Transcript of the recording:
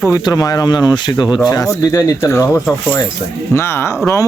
পবিত্র মাহের রমজান অনুষ্ঠিত হচ্ছে। রহমত বিদায় নিচ্ছে না, রহমত সবসময় আছে। না, রহমত।